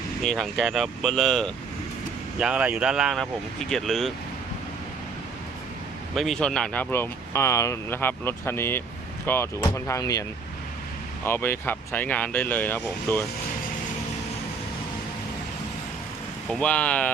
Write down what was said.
นี่ถังแก๊สครับเบลเลอร์ ยางอะไรอยู่ด้านล่างนะผมขี้เกียจรื้อ ไม่มีชนหนักนะครับผมนะครับรถคันนี้ก็ถือว่าค่อนข้างเนียน เอาไปขับใช้งานได้เลยนะครับผมดู ผมว่า